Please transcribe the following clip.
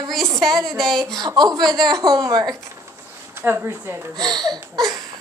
Every Saturday over their homework. Every Saturday, she said.